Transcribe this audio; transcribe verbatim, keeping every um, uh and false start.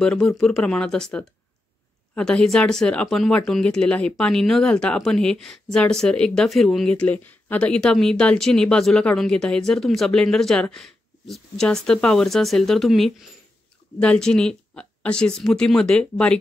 भरपूर प्रमाणात असतात. आता हे जाडसर आपण वाटून घेतलेलं आहे. पाणी न घालता आपण हे जाडसर एकदा फिरवून घेतले. आता इथं मी दालचिनी बाजूला काढून घेत आहे. जर तुमचा ब्लेंडर जार जास्त पावरचा असेल तर तुम्ही दालचिनी अशी स्मूथीमध्ये बारीक.